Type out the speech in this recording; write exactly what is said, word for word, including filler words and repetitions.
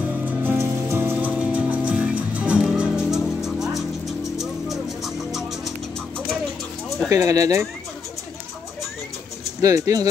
Okay na ka, daday? Doy, tingog.